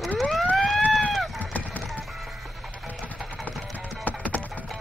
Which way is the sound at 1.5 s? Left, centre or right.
Left.